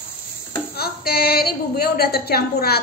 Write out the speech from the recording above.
Oke, ini bumbunya udah tercampur rata.